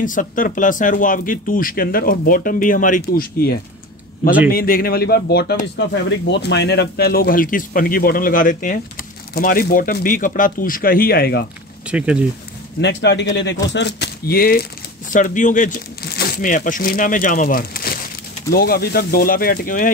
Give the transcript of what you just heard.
70 plus है वो आपकी तूश के अंदर, और बॉटम भी हमारी तूश की है। मतलब मेन देखने वाली बात, बॉटम इसका फैब्रिक बहुत मायने रखता है। लोग हल्की स्पन की बॉटम लगा देते हैं, हमारी बॉटम भी कपड़ा तूश का ही आएगा। ठीक है जी। नेक्स्ट आर्टिकल ये देखो सर, ये सर्दियों के इसमें है, पश्मीना में जामावार। लोग अभी तक डोला पे अटके हुए हैं।